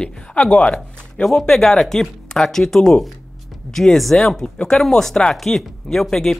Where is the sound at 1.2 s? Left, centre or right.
Centre.